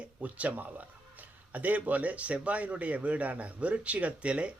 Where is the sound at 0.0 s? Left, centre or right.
Right.